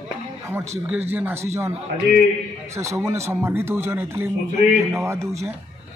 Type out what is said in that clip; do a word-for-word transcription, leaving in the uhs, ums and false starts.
ଆମର chief guest ଯେନ୍ ଆସିଛନ୍, ସେ ସବୁନେ ସମ୍ମାନିତ ହଉଛନ୍, ଏଥିଲାଗି ମୁଁ ଧନ୍ୟବାଦ ଦଉଛେଁ।